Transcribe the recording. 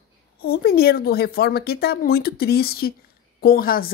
O mineiro do Reforma aqui está muito triste, com razão.